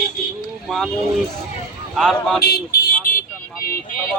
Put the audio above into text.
শুধু মানুষ আর মানুষ, মানুষ আর মানুষ, সবাই।